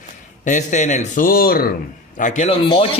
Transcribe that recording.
En el sur. Aquí en Los Mochis.